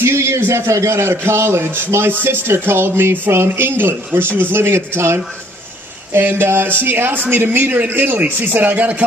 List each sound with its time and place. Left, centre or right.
0.0 s a sound: right
0.4 s a man's voice: right
6.1 s speech: right